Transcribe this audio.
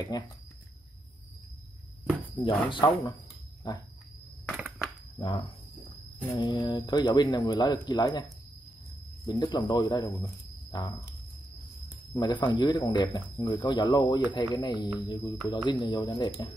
Nha. Vỏ xấu nữa. Đây. Đó. Này, có vỏ pin là người lấy được gì lấy nha. Pin đứt làm đôi vào đây rồi mọi người. Đó. Mà cái phần dưới nó còn đẹp nè, người có vỏ lô giờ thay cái này của vỏ zin này vô cho nó đẹp nha.